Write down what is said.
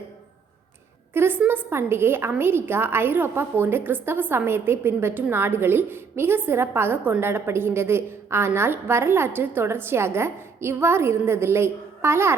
Christmas பண்டிகை America, ஐரோப்பா போன்ற கிறிஸ்தவ சமயத்தை பின்பற்றும் நாடுகளில் மிக சிறப்பாக கொண்டாடப்படுகின்றது. ஆனால் வரலாற்றில் தொடர்ச்சியாக இவ்வாறு இருந்ததில்லை. பல.